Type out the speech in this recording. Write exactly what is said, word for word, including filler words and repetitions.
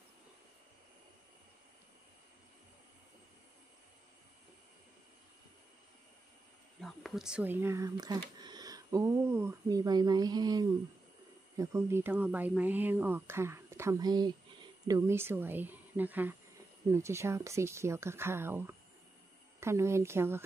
ดอกพุดสวยงามค่ะ โอ้ มีใบไม้แห้ง เดี๋ยวพรุ่งนี้ต้องเอาใบไม้แห้งออกค่ะ ทำให้ดูไม่สวยนะคะ หนูจะชอบสีเขียวกับขาว ถ้าหนูเห็นเขียวกับ